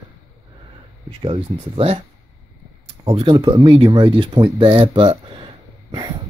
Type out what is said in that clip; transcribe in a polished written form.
which goes into there. I was going to put a medium radius point there, but